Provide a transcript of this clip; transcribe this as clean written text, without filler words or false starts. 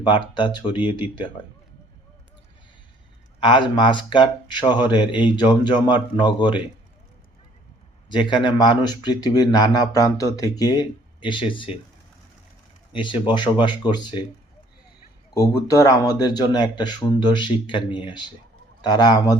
বার্তা ছড়িয়ে দিতে হয়। আজ মাস্কাট শহরের এই জমজমাট নগরে, যেখানে মানুষ পৃথিবীর নানা প্রান্ত থেকে এসেছে, এসে বসবাস করছে, কবুতর আমাদের জন্য একটা সুন্দর শিক্ষা নিয়ে আসে। তারা আমাদের।